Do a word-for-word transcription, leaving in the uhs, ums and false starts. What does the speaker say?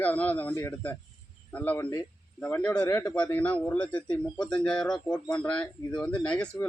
அதனால் அந்த வண்டி எடுத்தேன். நல்ல வண்டி. இந்த வண்டியோட ரேட்டு பார்த்தீங்கன்னா ஒரு லட்சத்தி முப்பத்தஞ்சாயிரரூவா கோட் பண்ணுறேன். இது வந்து நெகசிபிள்.